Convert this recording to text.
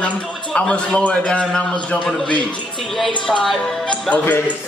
I'm gonna slow it down and I'm gonna jump on the beat. GTA 5. Okay.